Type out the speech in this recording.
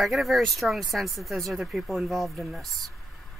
I get a very strong sense that there's other people involved in this.